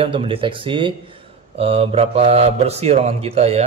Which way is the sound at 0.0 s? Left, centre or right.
Centre.